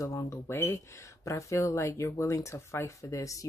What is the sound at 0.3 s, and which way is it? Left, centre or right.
Speech, left.